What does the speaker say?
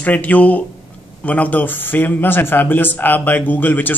You one of the famous and fabulous app by Google, which is